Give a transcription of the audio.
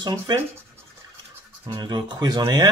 Something. I'm going to do a quiz on here.